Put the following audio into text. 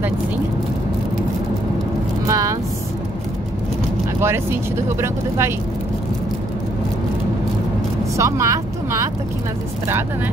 Cidadezinha. Mas agora é sentido Rio Branco do Ivaí. Só mato, mato aqui nas estradas, né?